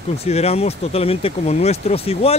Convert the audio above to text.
Consideramos totalmente como nuestros iguales.